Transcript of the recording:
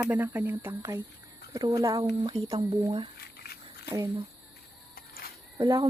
Haba ng kanyang tangkay. Pero wala akong makitang bunga. Ayan o. Wala akong